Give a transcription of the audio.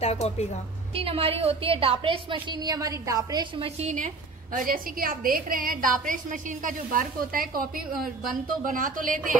Copy का। Machine हमारी होती है डाप्रेस मशीन, ये हमारी डाप्रेस मशीन है। और जैसे कि आप देख रहे हैं डाप्रेस मशीन का जो वर्क होता है, कॉपी बना तो लेते हैं।